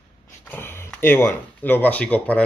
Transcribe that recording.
Y bueno, los básicos para